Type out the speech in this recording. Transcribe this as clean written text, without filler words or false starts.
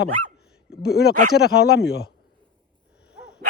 Tamam. Öyle kaçarak havlamıyor.